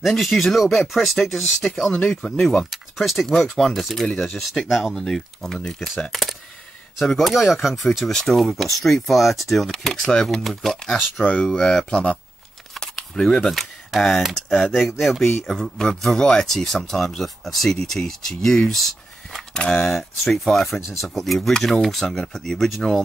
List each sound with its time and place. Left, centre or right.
0.1 s speech: centre
3.3 s speech: centre
8.1 s speech: centre
12.7 s typewriter: centre
14.8 s speech: centre
19.5 s speech: centre
19.9 s speech: centre